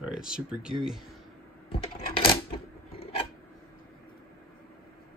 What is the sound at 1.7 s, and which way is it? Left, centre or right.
Sewing machine, left.